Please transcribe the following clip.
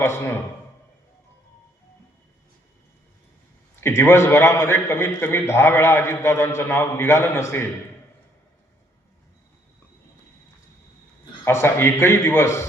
पासनं की दिवसभरामध्ये कमीत कमी 10 वेळा अजितदादांचं नाव निघालं नसेल असा एकही दिवस.